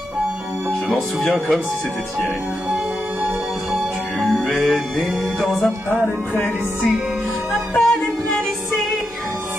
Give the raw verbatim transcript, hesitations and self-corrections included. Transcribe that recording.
Je m'en souviens comme si c'était hier. Tu es né dans un palais près d'ici. Un palais près d'ici.